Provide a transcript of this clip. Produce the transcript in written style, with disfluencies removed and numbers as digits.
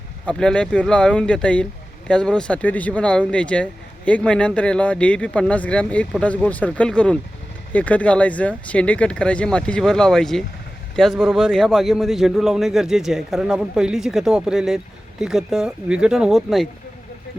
आपल्याला या पेरूला आळवून देता येईल. त्याचबरोबर सातव्या दिवशी पण आळवून द्यायचे आहे. एक महिन्यानंतर याला DAP 50 gram 1 फुटाचं गोल सर्कल करून हे खत घालायचं, शेंडे कट करायचे, मातीची भर लावायची. त्याचबरोबर ह्या बागेमध्ये झेंडू लावणे गरजेचे आहे, कारण आपण पहिली जी खतं वापरलेली आहेत ती खतं विघटन होत नाहीत.